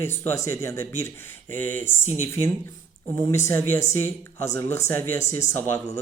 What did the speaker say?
Situasiya deyəndə bir sinifin ümumi səviyyəsi, hazırlıq səviyyəsi, savadlılıq.